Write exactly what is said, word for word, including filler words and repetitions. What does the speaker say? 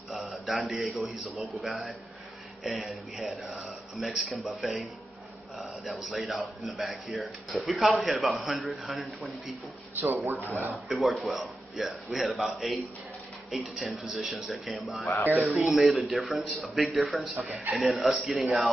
Uh, Don Diego, he's a local guy, and we had uh, a Mexican buffet uh, that was laid out in the back here. We probably had about a hundred, a hundred twenty people. So it worked well. It worked well, yeah. We had about eight, eight to ten physicians that came by. Wow. The pool made a difference, a big difference. Okay. And then us getting out.